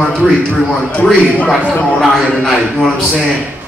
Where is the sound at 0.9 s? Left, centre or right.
Left.